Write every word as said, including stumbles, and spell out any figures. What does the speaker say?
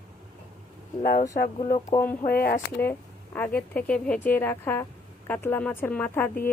লাউ শাকগুলো কম হয়ে আসলে আগের থেকে ভেজে রাখা কাতলা মাছের মাথা দিয়ে।